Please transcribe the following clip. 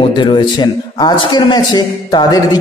মধ্যে রয়েছেন। আজকের ম্যাচে তাদের দিকে।